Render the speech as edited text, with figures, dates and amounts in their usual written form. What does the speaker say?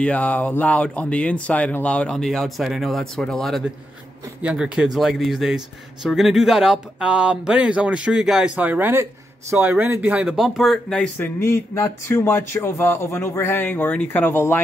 Loud on the inside and loud on the outside. I know that's what a lot of the younger kids like these days. So we're gonna do that up. But anyways, I want to show you guys how I ran it. So I ran it behind the bumper, nice and neat, not too much of an overhang or any kind of a line.